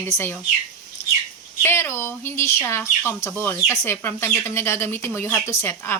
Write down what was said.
Sa'yo. Pero, hindi siya comfortable. Kasi from time to time na gagamitin mo, you have to set up.